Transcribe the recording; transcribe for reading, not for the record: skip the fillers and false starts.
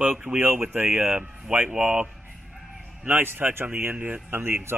Spoked wheel with a white wall. Nice touch on the end, on the exhaust.